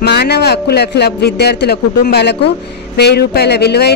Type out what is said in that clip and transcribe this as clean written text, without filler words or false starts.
మానవ హక్కుల క్లబ్ విద్యార్థుల కుటుంబాలకు 1000 రూపాయల విలువైన.